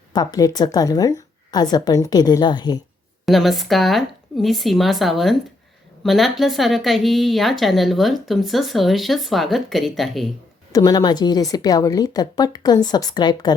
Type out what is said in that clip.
पापलेटचं कालवण आज आपण केलेलं आहे. नमस्कार, मी सीमा सावंत, मनातलं सारं काही या चॅनलवर तुमचं सहर्ष स्वागत करीत आहे. तुम्हाला माझी ही रेसिपी आवडली तर पटकन सबस्क्राईब करा.